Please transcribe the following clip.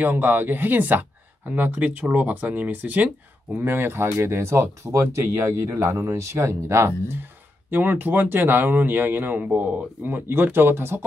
환경과학의 핵인싸 한나 크리촐로 박사님이 쓰신 운명의 과학에 대해서 두 번째 이야기를 나누는 시간입니다. 오늘 두 번째 나누는 이야기는 뭐 이것저것 다 섞어.